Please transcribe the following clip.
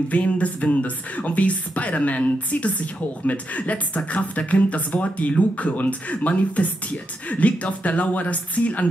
Wehen des Windes. Und wie Spider-Man zieht es sich hoch mit letzter Kraft, erklimmt das Wort die Luke und manifestiert. Liegt auf der Lauer das Ziel an.